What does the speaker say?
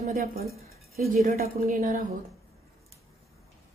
मध्ये आपण हे जिरं टाकून घेणार आहोत.